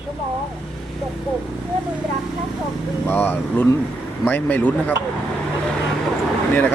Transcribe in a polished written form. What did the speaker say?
ชั่วโมง กดปุ่มเพื่อลุ้นรับค่าโทรฟรี มาลุ้นไหมไม่ลุ้นนะครับ นี่นะ